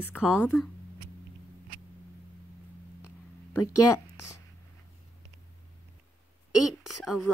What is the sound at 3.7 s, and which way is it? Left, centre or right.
Speech, left.